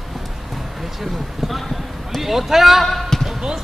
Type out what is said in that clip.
Ortaya.